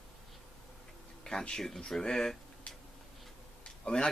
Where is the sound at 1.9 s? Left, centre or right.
Centre.